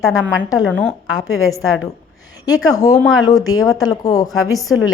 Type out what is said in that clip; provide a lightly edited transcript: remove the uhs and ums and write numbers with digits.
తన మంటలను ఆపివేస్తాడు. ఇక హోమాలు, దేవతలకు హవిస్సులు.